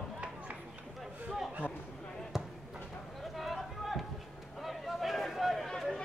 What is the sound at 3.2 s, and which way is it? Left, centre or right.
Run, centre.